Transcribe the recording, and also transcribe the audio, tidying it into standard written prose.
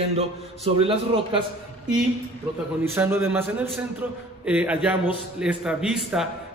Sobre las rocas y protagonizando además en el centro, hallamos esta vista.